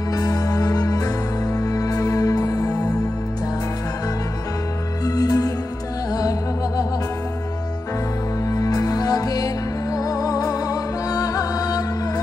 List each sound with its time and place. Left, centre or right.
0.1 s music: left
5.0 s music: left
8.5 s music: left